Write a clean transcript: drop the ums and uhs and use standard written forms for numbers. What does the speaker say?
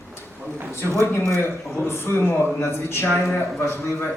Сьогодні ми голосуємо надзвичайне важливе.